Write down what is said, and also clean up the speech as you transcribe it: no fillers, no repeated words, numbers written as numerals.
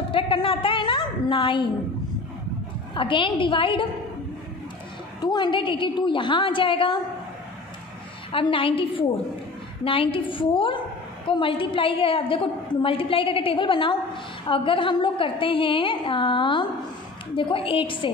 Subtract करना आता है ना, 9। अगेन डिवाइड 282 यहाँ आ जाएगा। अब 94 को मल्टीप्लाई, देखो मल्टीप्लाई करके टेबल बनाओ। अगर हम लोग करते हैं देखो 8 से।